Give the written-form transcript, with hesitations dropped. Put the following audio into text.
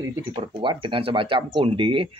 Itu diperkuat dengan semacam konde.